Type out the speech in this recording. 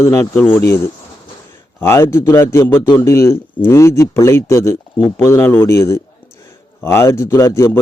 நாட்கள் ஓடியது. 1981இல் நீதி பிழைத்தது 30 நாள் ஓடியது. 1980.